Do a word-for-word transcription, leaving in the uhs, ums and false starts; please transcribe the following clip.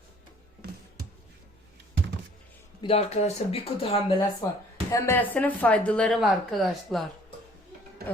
Bir de arkadaşlar bir kutu hembeles var. Hembelesinin faydaları var arkadaşlar.